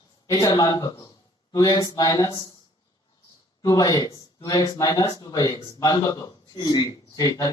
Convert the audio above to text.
এটার মান কত? 2x minus 2 by x, 2x minus 2 by x মান কত? 3। 3। তাহলে।